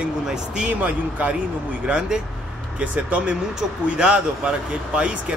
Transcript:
Tengo una estima y un cariño muy grande, que se tome mucho cuidado para que el país que